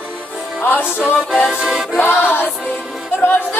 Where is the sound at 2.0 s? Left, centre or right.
Left.